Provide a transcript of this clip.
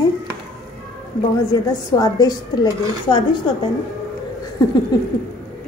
बहुत ज़्यादा स्वादिष्ट लगे, स्वादिष्ट होता है ना।